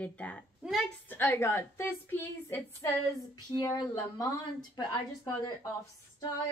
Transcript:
That. Next, I got this piece. It says Pierre Lamont, but I just got it off Style.